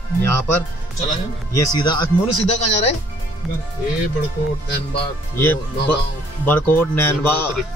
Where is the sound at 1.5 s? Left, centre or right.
Centre.